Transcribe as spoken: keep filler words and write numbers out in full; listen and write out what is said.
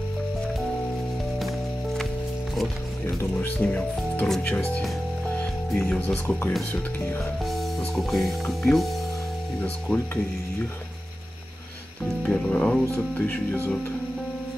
Вот, я думаю, снимем вторую часть видео, за сколько я все-таки их, за сколько я их купил и за сколько я их. тридцать первого августа тысяча девятьсот.